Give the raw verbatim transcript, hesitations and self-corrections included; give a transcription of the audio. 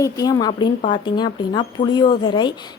வைத்தியம் அப்படின்னு பார்த்தீங்க அப்படின்னா புளியோதரை.